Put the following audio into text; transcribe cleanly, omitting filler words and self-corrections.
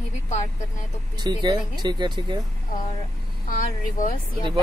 भी पार्क करना है तो P पे ठीक है करेंगे। ठीक है ठीक है। और are reverse या।